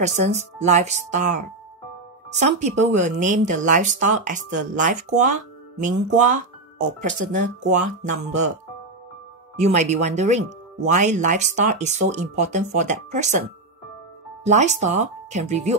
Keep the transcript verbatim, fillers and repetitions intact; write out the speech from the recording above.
Person's life star. Some people will name the life star as the life gua, Ming gua, or personal gua number. You might be wondering why life star is so important for that person. Life star can reveal